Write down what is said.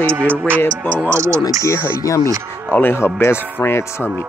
Red bone, I wanna get her yummy. All in her best friend tummy.